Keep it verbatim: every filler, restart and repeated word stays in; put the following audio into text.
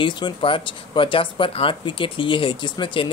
तेईस पॉइंट पाँच पचास पर आठ विकेट लिए हैं, जिसमें चेन्नई।